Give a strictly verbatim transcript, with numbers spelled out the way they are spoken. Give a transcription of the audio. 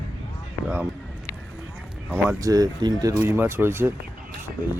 আমার যে তিনটে রুই মাছ হয়েছে, এই।